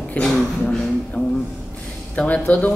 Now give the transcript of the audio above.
Incrível, né? Então é todo